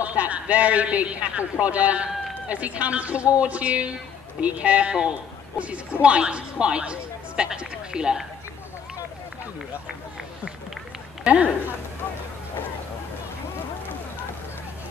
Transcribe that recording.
That very big cattle prodder. As he comes towards you, be careful. This is quite, quite spectacular. Oh.